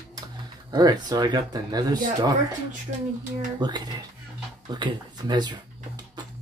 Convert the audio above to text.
Alright, so I got the Nether Star. String in here. Look at it. Look at it. It's measured.